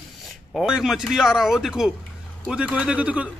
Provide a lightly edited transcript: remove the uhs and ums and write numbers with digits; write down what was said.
और एक मछली आ रहा है, वो देखो, वो देखो, ये देखो, देखो।